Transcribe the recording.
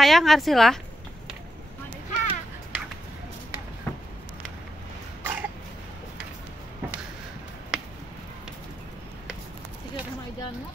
Sayang Arsila.